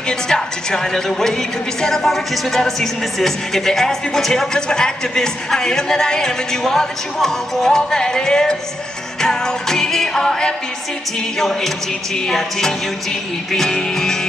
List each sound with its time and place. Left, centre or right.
0.1 s a woman's voice: centre